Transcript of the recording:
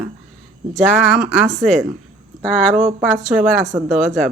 যা আম আছে তা আরও 5-6 বার আচার দেওয়া যাবে।